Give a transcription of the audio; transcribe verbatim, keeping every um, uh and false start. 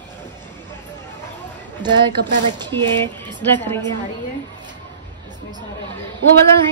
इधर कपड़ा रखी है, रख रही है। साड़ी है, इसमें सारा वो वाला।